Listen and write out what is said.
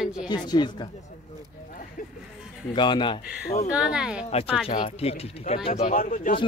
किस चीज़ का? गाना है। गाना है। अच्छा, ठीक ठीक ठीक, अच्छी बात है। उसमें।